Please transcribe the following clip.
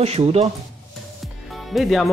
Conosciuto. Vediamo.